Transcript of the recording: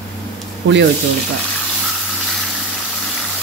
പുളി ഒഴിച്ച് കൊടുക്കുക.